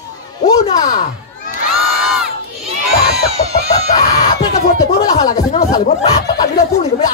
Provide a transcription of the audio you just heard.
Una. Aprieta fuerte, mueve la jala, que si no, no sale. Mira el público, mira.